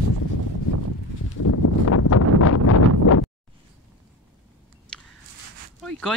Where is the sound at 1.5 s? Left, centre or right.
Left.